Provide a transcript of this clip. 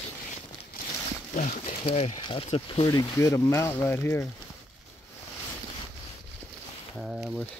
Okay, that's a pretty good amount right here. And we're